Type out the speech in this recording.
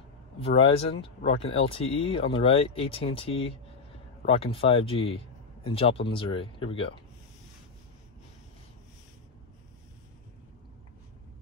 Verizon rocking LTE on the right, AT&T rocking 5G in Joplin, Missouri. Here we go.